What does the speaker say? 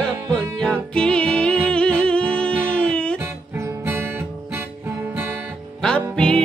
Penyakit, tapi.